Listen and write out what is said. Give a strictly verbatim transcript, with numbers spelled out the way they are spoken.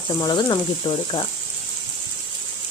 പച്ചമുളകും നമുക്ക് ഇട്ട് കൊടുക്കാം.